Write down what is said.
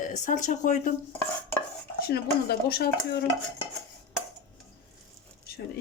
Salça koydum. Şimdi bunu da boşaltıyorum. Şöyle.